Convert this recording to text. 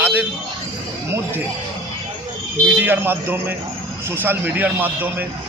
তাদের মধ্যে মিডিয়ার মাধ্যমে, সোশ্যাল মিডিয়ার মাধ্যমে।